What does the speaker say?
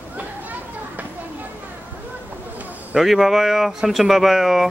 여기 봐봐요. 삼촌 봐봐요.